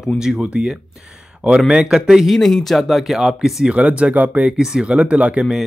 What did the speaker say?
पूंजी होती है और मैं कतई ही नहीं चाहता कि आप किसी गलत जगह पे, किसी गलत इलाके में।